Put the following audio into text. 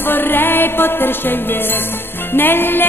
Vorrei poter scegliere nelle